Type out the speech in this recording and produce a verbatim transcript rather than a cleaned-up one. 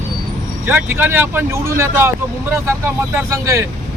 ज्या ठिकाणी आपण निवडून येतात, तो मुंब्रासारखा मतदारसंघ आहे.